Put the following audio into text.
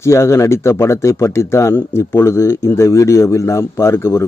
நடித்த படத்தை பற்றித்தான் இப்பொழுது இந்த வீடியோவில் நாம் பார்க்கவிருக்கிறோம்.